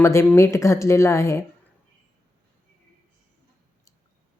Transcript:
मध्ये मीठ घातलेलं आहे.